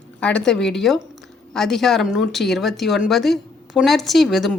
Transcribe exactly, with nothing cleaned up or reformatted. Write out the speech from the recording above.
அடுத்த வீடியோ அதிகாரம் நூற்றி இருபத்தி ஒன்பது, புணர்ச்சி விதும்பு.